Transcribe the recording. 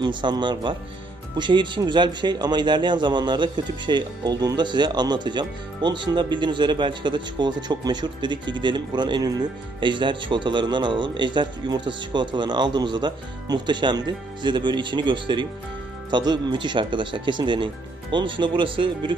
İnsanlar var. Bu şehir için güzel bir şey ama ilerleyen zamanlarda kötü bir şey olduğunu da size anlatacağım. Onun dışında bildiğiniz üzere Belçika'da çikolata çok meşhur. Dedik ki gidelim buranın en ünlü ejder çikolatalarından alalım. Ejder yumurtası çikolatalarını aldığımızda da muhteşemdi. Size de böyle içini göstereyim. Tadı müthiş arkadaşlar. Kesin deneyin. Onun dışında burası.